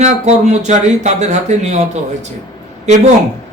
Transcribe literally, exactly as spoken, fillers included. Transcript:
কর্মচারী তাদের হাতে নিহত হয়েছে এবং।